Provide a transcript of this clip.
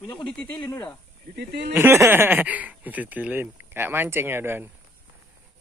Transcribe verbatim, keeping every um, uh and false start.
Punya aku dititilin udah. Dititilin. Dititilin. Kayak mancing ya, Don.